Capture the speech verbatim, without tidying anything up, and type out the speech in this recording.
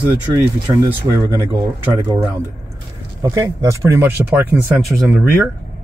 To the tree, if you turn this way, we're gonna go try to go around it. Okay, that's pretty much the parking sensors in the rear.